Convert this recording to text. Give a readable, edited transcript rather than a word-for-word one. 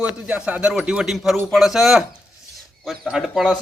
હતું ત્યાં સાદર વટી વટીને ફરવું પડે છે, કોઈ ટાઢ પડે છે.